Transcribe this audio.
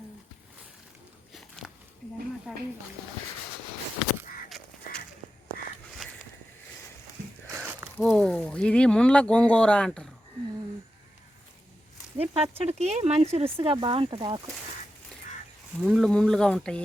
ఇదన్నమాట అడవి గోంగూర. ఓ, ఇది ముండ్ల గోంగూర అంటారు. ఇది పచ్చడికి మంచి రుచిగా బాగుంటుంది ఆకు. ముండ్లు ముండ్లుగా ఉంటాయి.